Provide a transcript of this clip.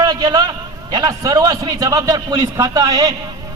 गेलं, याला सर्वस्वी जबाबदार पोलीस खातं आहे.